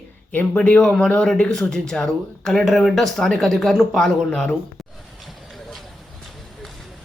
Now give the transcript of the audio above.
MPDO Manohar రెడ్డికి సూచించారు. Collector వెంట స్థానిక అధికారులు పాల్గొన్నారు.